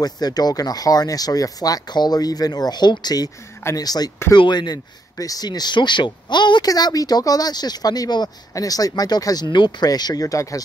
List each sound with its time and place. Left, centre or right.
0.0 s speech: left
4.3 s speech: left
5.1 s speech: left
6.7 s speech: left